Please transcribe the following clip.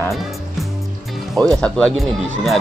Oh ya, satu lagi nih, di sini.